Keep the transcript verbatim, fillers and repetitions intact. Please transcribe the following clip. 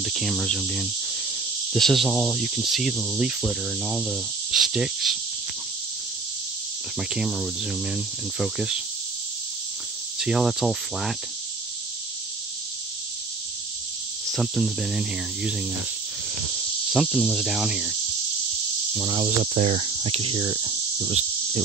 The camera zoomed in. This is all, you can see the leaf litter and all the sticks. If my camera would zoom in and focus. See how that's all flat? Something's been in here using this. Something was down here. When I was up there, I could hear it. It was, it